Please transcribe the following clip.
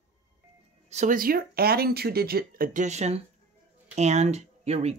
So as you're adding two-digit addition and you're